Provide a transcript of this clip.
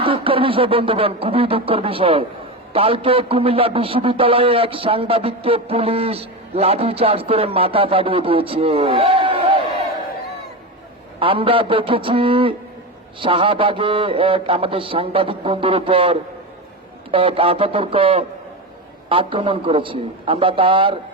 দুঃখের বিষয় বন্ধুগণ, খুবই দুঃখের বিষয়, কালকে কুমিল্লা বিশ্ববিদ্যালয়ে এক সাংবাদিককে পুলিশ লাঠিচার্জ করে মাথা ফাটিয়ে দিয়েছে। আমরা দেখেছি শাহবাগে এক আমাদের সাংবাদিক বন্ধুর উপর এক আতাতুর্ক আক্রমণ করেছে। আমরা তার